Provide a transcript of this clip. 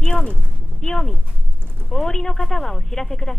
清見、清見。お降りの方はお知らせください。